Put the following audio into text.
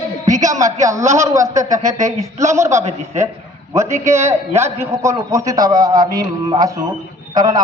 বিঘা মাটি আল্লাহৰ ৱাস্তে তেখেতে ইছলামৰ বাবে দিছে। গতিকে ইয়াত যিসকল উপস্থিত আমি আছোঁ, কাৰণ।